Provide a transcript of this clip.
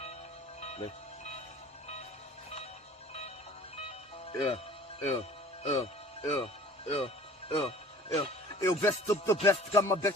네. Yeah. Best of the best, got my back.